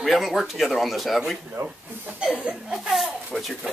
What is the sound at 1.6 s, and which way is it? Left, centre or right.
Speech, right.